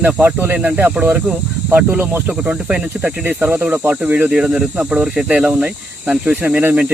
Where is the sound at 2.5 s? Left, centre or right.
Centre.